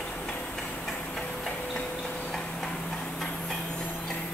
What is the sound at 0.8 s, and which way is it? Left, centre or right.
Music, centre.